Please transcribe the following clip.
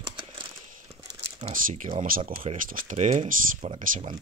Así que vamos a coger estos tres para que se mantengan.